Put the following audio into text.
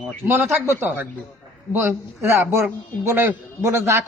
মনে থাকবো তো? থাকবো। বলে বলে যা।